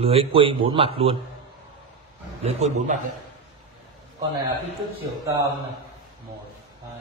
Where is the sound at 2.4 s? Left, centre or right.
Right.